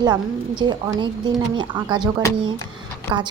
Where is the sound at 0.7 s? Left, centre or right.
Centre.